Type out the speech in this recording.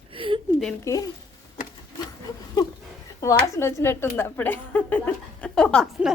దీనికి వాసన వచ్చినట్టుంది అప్పుడే వాసన.